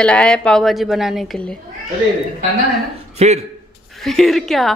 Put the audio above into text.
लाया है पाव भाजी बनाने के लिए। खाना है ना? फिर क्या?